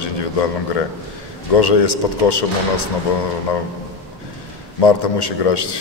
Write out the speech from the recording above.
Indywidualną grę. Gorzej jest pod koszem u nas, no bo Marta musi grać.